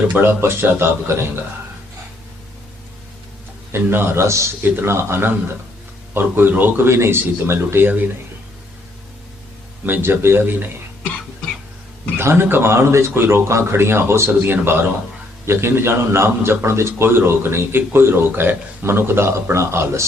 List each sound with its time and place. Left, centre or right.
0.2 s a man's voice: right
3.7 s a man's voice: right
6.1 s speech: right
6.8 s a man's voice: right
7.9 s speech: right
9.8 s speech: right
12.1 s a man's voice: right